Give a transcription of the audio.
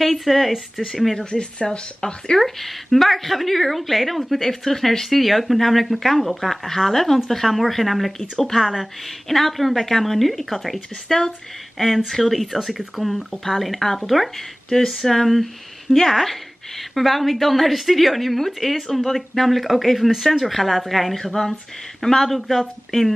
Is het dus inmiddels is het zelfs 8 uur. Maar ik ga me nu weer omkleden, want ik moet even terug naar de studio. Ik moet namelijk mijn camera ophalen, want we gaan morgen namelijk iets ophalen in Apeldoorn bij CameraNU. Ik had daar iets besteld en het scheelde iets als ik het kon ophalen in Apeldoorn. Dus ja, maar waarom ik dan naar de studio nu moet is omdat ik namelijk ook even mijn sensor ga laten reinigen. Want normaal doe ik dat in